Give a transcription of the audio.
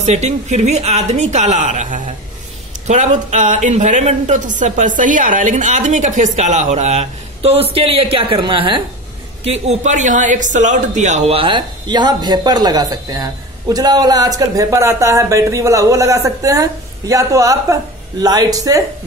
Setting, फिर भी आदमी काला आ रहा है। थोड़ा बहुत इन्वायरमेंट तो सही आ रहा है लेकिन आदमी का फेस काला हो रहा है। तो उसके लिए क्या करना है कि ऊपर यहाँ एक स्लॉट दिया हुआ है, यहाँ वेपर लगा सकते हैं। उजला वाला आजकल वेपर आता है, बैटरी वाला, वो लगा सकते हैं, या तो आप लाइट से।